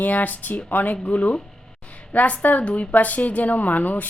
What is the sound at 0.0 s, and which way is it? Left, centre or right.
A woman's voice, left.